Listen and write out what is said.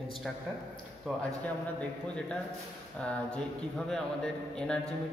Instructor. তো আজকে আমরা দেখব যেটা যে কিভাবে আমাদের এনার্জি মিটার।